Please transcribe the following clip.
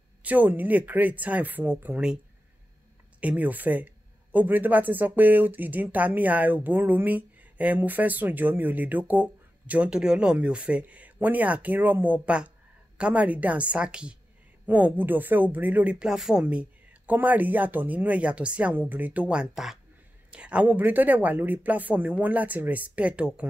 Tí ò ní lè create time fún ọkùnrin, èmi ò fẹ́. Obìnrin tó bá ti sọ pé ìdí ń ta mí, òbò ń ro mí, mo fẹ́ sùn jọ, mi ò lè dóko jọ, nítorí Ọlọ́run, mi ò fẹ́. Wọ́n ní àkínrọ́mọ ọba ká má rí dànsákì. Wọn ò gbúdọ̀ fẹ́ obìnrin lórí platform mi kọ́ má rí yàtọ̀ nínú ẹ̀ yàtọ̀ sí àwọn obìnrin tó wà ń ta. Àwọn obìnrin tó dẹ̀ wà lórí platform mi, wọ́n láti respect ọkùnrin.